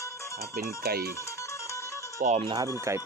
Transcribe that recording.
เป็นไก่ ปลอมนะฮะเป็นไก่